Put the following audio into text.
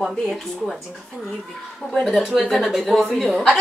Kwambie tusikuwe wajinga, fanya hivi. Huyu boy anaweza tuweza Baada tupigane by the way, si ndio? Hata.